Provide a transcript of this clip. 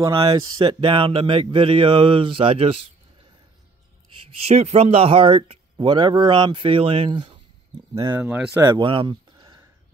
When I sit down to make videos, I just shoot from the heart, whatever I'm feeling. And like I said, when I'm